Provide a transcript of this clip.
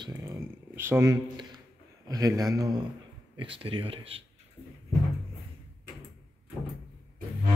Son relleno exteriores.